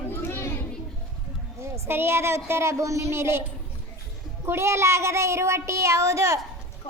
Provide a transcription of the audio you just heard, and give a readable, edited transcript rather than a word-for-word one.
ಸರಿಯಾದ ಉತ್ತರ ಭೂಮಿ ಮೇಲೆ. ಕುಡಿಯಲಾಗದ ಇರುವ ಟೀ ಯಾವುದು?